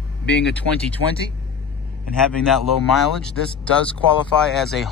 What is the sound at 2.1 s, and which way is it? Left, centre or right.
Speech, centre.